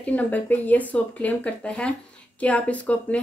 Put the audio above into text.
number पे ये soap claim करता है कि आप इसको अपने